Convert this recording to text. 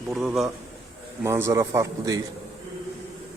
Burada da manzara farklı değil.